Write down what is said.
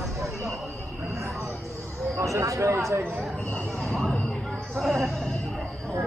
Og så tilbage i Italien.